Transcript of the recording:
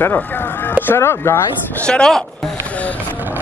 Shut up. Shut up, guys. Shut up.